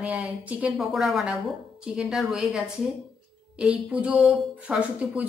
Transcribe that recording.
Chicken pakora বানাবো। চিকেনটা রয়ে গেছে, এই পুজো, সরস্বতী পুজো।